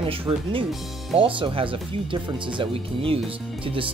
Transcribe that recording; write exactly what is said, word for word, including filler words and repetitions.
Spanish ribbed newt also has a few differences that we can use to distinguish.